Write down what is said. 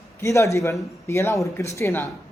கீதா ஜீவன், நீ எல்லாம் ஒரு கிறிஸ்டியனா?